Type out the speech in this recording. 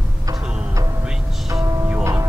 To reach your